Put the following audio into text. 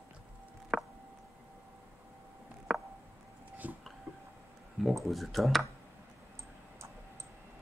Moku zita.